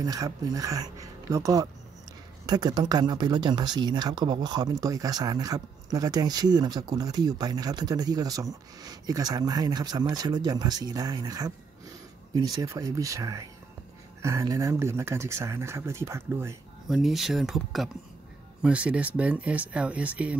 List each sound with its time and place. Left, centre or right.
0.0 s speech: centre
12.6 s speech: centre